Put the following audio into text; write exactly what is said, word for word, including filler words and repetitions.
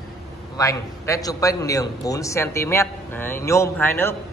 Vành Retrospect niềng bốn xăng ti mét. Đấy, nhôm hai lớp.